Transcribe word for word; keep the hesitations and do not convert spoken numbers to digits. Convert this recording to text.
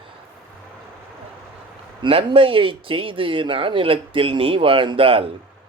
நன்மையைச் செய்து நானிலத்தில் நீ வாழ்ந்தால்.